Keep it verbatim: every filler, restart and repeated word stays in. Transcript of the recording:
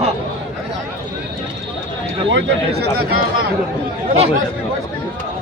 কত এটা?